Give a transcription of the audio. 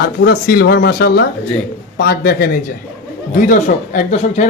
আর পুরো সিলভার মাশাআল্লাহ। জি। পাক দেখেন, এই যে 2 দশক, 1 দশক।